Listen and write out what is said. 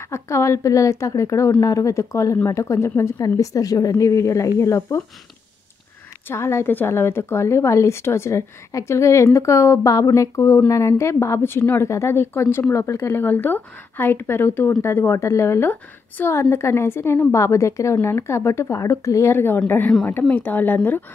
అక్క వాళ్ళ పిల్లలు అయితే అక్కడెక్కడో ఉన్నారు, వెతుక్కోవాలన్నమాట. కొంచెం కొంచెం కనిపిస్తారు చూడండి వీడియోలో అయ్యేలోపు. చాలా అయితే చాలా వెతుక్కోవాలి. వాళ్ళు ఇష్టం వచ్చిన యాక్చువల్గా ఎందుకు బాబుని ఎక్కువ ఉన్నానంటే బాబు చిన్నోడు కదా, అది కొంచెం లోపలికి వెళ్ళగలదు, హైట్ పెరుగుతూ ఉంటుంది water level. So అందుకనేసి నేను బాబు దగ్గరే ఉన్నాను కాబట్టి వాడు క్లియర్గా ఉంటాడు అనమాట. మిగతా వాళ్ళందరూ.